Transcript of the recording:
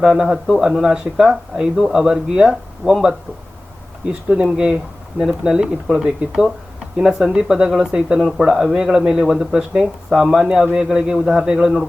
10, ಅನುನಾಸಿಕ 5, ಅವರ್ಗೀಯ 9. ಇಷ್ಟು ನಿಮಗೆ ನೆನಪಿನಲ್ಲಿ ಇಟ್ಕೊಳ್ಬೇಕಿತ್ತು. ಇನ್ನು ಸಂಧಿ ಪದಗಳು ಸಹಿತನೂ ಕೂಡ ಅವ್ಯಯಗಳ ಮೇಲೆ ಒಂದು ಪ್ರಶ್ನೆ, ಸಾಮಾನ್ಯ ಅವ್ಯಯಗಳಿಗೆ ಉದಾಹರಣೆಗಳನ್ನು.